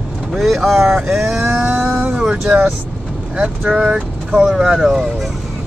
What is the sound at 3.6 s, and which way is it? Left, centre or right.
Speech, right.